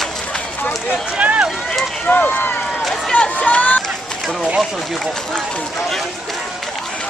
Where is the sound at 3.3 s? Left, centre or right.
Left.